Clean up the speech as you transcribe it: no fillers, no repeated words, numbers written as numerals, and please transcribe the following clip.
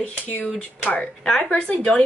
A huge part. Now I personally don't